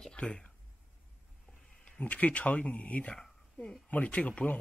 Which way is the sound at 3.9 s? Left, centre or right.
Left.